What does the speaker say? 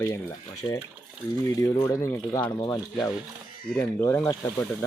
ചെയ്യാനില്ല. പക്ഷേ ഈ വീഡിയോയിലൂടെ നിങ്ങൾക്ക് കാണുമ്പോൾ മനസ്സിലാവും ഇവരെന്തോരം കഷ്ടപ്പെട്ടിട്ടാണ്.